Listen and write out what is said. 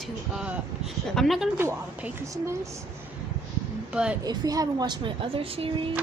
I'm not gonna do all the pages in this, but if you haven't watched my other series,